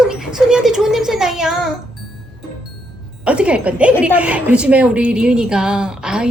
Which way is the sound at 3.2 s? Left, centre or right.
Centre.